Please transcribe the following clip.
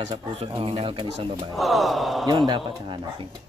Sa puso na minahal ka ng isang babae. Yun dapat hanapin.